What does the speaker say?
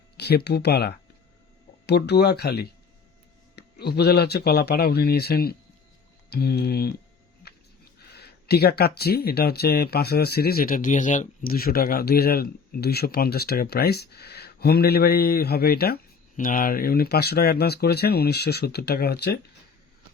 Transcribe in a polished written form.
খেপুপাড়া, পটুয়াখালী, উপজেলা হচ্ছে কলাপাড়া। উনি নিয়েছেন টিকা কাচ্চি, এটা হচ্ছে 5000 সিরিজ, এটা 2200 টাকা, 2250 টাকা price. Home delivery হবে এটা। আর উনি 500 টাকা অ্যাডভান্স করেছেন, 1970 টাকা হচ্ছে।